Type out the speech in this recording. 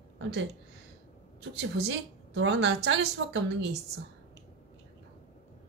아무튼 쪽지 보지? 너랑 나랑 짝일 수밖에 없는 게 있어.